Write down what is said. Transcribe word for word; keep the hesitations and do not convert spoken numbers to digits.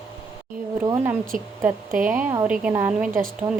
ಇವರು ನಮ್ಮ ಚಿಕ್ಕತ್ತೆ, ಅವರಿಗೆ ನಾನ್ ವೆಜ್ ಅಷ್ಟೊಂದು.